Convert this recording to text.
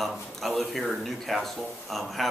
I live here in Newcastle. Have